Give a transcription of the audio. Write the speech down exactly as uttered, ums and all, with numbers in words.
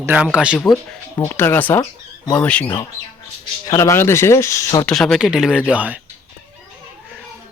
গ্রাম কাশীপুর, মুক্তাগাছা, ময়মনসিংহ। সারা বাংলাদেশে শর্ত সাপেক্ষে ডেলিভারি দেওয়া হয়।